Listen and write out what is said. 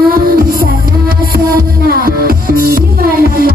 Di sana senang, di mana.